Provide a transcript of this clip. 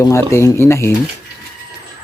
Yung ating inahin.